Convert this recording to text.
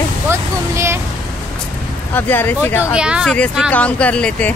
बहुत घूम लिए. अब जा रहे सीधा. बहुत हो गया, अब सीरियसली काम कर लेते.